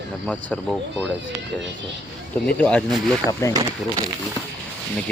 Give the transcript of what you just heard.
અને મચ્છર બહુ ખવડે છે. તો મિત્રો, આજનો બ્લોગ આપણે અહીંયા પૂરો કરી દઈએ. અને.